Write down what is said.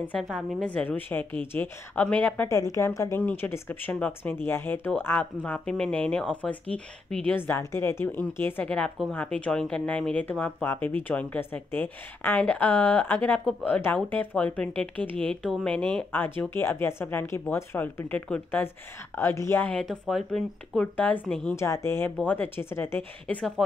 Friends and family में ज़रूर share कीजिए। और मेरा अपना टेलीग्राम का लिंक नीचे डिस्क्रिप्शन बॉक्स में दिया है, तो आप वहाँ पे मैं नए नए ऑफर्स की वीडियोस डालते रहती हूँ। इन केस अगर आपको वहाँ पे ज्वाइन करना है मेरे, तो आप वहाँ पे भी ज्वाइन कर सकते हैं। एंड अगर आपको डाउट है फॉइल प्रिंटेड के लिए, तो मैंने आजियो के अव्यासा ब्रांड के बहुत फॉइल प्रिंटेड कुर्ताज लिया है, तो फॉइल प्रिंट कुर्ताज नहीं जाते हैं, बहुत अच्छे से रहते हैं। इसका।